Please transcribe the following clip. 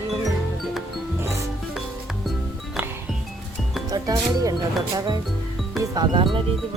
തൊട്ടാവാടി കണ്ടോ? തൊട്ടാവാടി ഈ സാധാരണ രീതി.